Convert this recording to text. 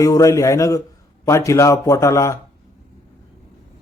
येऊ राहिली आहे ना ग, पाठीला, पोटाला.